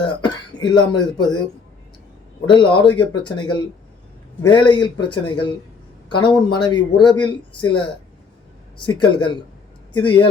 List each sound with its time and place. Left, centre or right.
0.0 s speech: centre
2.5 s speech: left
8.9 s speech: centre